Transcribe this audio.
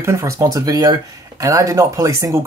Open for a sponsored video, and I did not pull a single